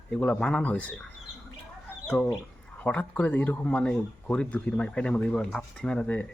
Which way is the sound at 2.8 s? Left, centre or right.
Left.